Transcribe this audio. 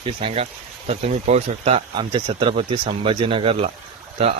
सांगा. तर तुम्ही पाहू शकता आमच्या छत्रपती संभाजीनगरला तर.